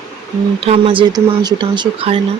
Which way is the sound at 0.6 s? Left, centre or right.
Right.